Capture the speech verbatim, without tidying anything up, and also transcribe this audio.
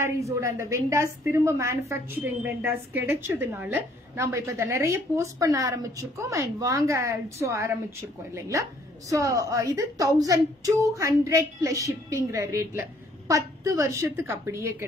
சாரீஸோட அந்த வெண்டாஸ் திரும்ப மேனுஃபேக்சரிங் வெண்டாஸ் கிடைச்சதுனால நம்ம இப்ப இதை நிறைய போஸ்ட் பண்ண ஆரம்பிச்சிருக்கோம் அண்ட் வாங்க ஆல்சோ ஆரம்பிச்சிருக்கோம் இல்லைங்களா? சோ இது thousand two hundred plus ஷிப்பிங்கிற ரேட்ல பத்து வருஷத்துக்கு அப்படியே.